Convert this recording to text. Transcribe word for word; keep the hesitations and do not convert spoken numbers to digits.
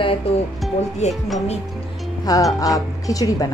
है तो बोलती है कि मम्मी हाँ आप खिचड़ी बना।